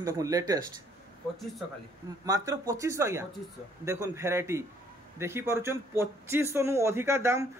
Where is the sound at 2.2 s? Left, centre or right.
Centre.